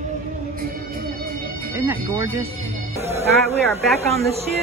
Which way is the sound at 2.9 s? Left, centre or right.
Centre.